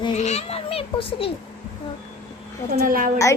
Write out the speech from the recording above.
घरी. कोणाला आवडली?